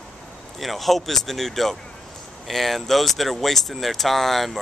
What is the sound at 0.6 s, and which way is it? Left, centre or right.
Speech, centre.